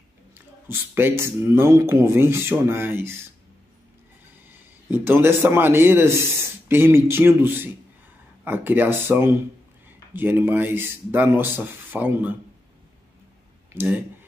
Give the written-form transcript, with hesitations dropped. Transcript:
Os pets não convencionais. Então, dessa maneira, permitindo-se a criação de animais da nossa fauna, né?